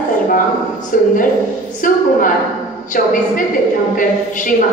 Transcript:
सर्वांग सुंदर सुकुमार 24वें तीर्थंकर श्री।